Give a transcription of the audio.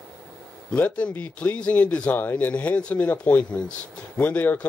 Let them be pleasing in design and handsome in appointments. When they are